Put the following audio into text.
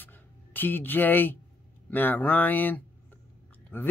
TJ, Matt Ryan.